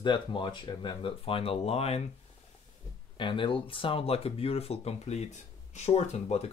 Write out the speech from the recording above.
That much, and then the final line, and it'll sound like a beautiful, complete, shortened, but a